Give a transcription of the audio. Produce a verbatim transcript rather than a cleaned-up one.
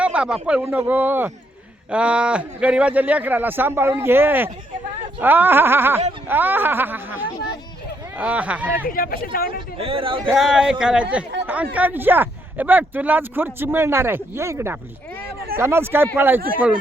बाबा पळू नको. आ, गरीबाच्या लेकराला सांभाळून घे. आहाहाहा, आहाहाहा, आहाहा. काय करायचं आकांक्षा? हे बघ, तुलाच खुर्ची मिळणार आहे. ये इकडे आपली. त्यांनाच काय पळायची पळून.